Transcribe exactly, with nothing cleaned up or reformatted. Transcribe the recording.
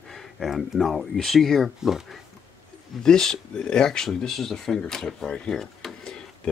And now you see here, look, this, actually, this is the fingertip right here.